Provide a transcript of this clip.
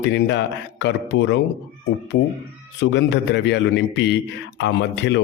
నిండా కర్పూరం, ఉప్పు, సుగంధ ద్రవ్యాలు నింపి ఆ మధ్యలో.